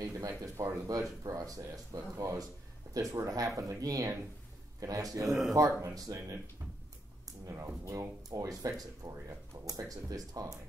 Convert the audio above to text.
Need to make this part of the budget process, because if this were to happen again, you can ask the other departments, then it, we'll always fix it for you, but we'll fix it this time.